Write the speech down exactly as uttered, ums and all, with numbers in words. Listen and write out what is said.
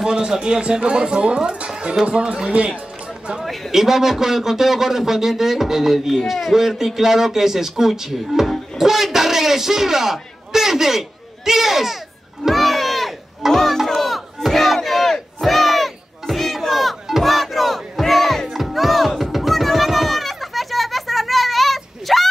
Micrófonos aquí al centro, por favor. Micrófonos, muy bien. Y vamos con el conteo correspondiente desde diez. Fuerte y claro que se escuche. Cuenta regresiva desde diez, nueve, ocho, siete, seis, cinco, cuatro, tres, dos, uno. El ganador de esta fecha de P cero nueve es